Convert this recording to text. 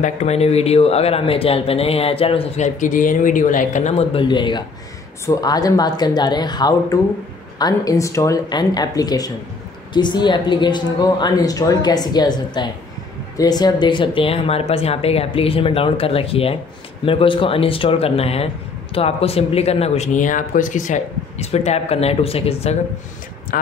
Back to my new video. अगर आप मेरे चैनल पर नए हैं, चैनल को सब्सक्राइब कीजिए एंड वीडियो को लाइक करना मत भूल जाइएगा। आज हम बात करने जा रहे हैं how to uninstall an application. किसी एप्लीकेशन को अनइंस्टॉल कैसे किया जा सकता है। तो जैसे आप देख सकते हैं, हमारे पास यहाँ पे एक एप्लीकेशन मैं डाउनलोड कर रखी है, मेरे को इसको अनइंस्टॉल करना है। तो आपको सिंपली करना कुछ नहीं है, आपको इस पर टैप करना है 2 सेकेंड्स तक।